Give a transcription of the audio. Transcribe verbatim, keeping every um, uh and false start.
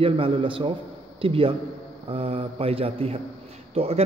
Malleolus of tibia पाई जाती है। तो अगर।